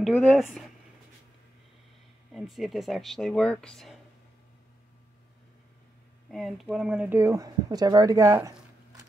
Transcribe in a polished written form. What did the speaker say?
Do this and see if this actually works. And what I'm going to do, which I've already got.